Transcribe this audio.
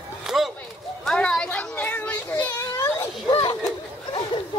Go! All right.